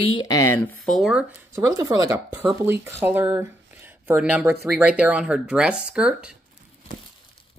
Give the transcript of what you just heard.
And 4. So we're looking for like a purpley color for number 3 right there on her dress skirt.